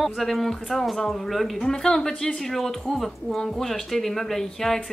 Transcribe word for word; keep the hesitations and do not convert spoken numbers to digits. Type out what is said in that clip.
Je vous avais montré ça dans un vlog. Je vous mettrai dans le petit si je le retrouve, où en gros j'achetais les meubles à Ikea, et cetera.